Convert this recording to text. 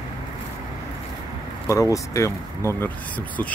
Паровоз М номер 700.